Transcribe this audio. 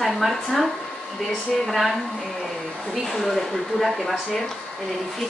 En marcha de ese gran cubículo de cultura que va a ser el edificio.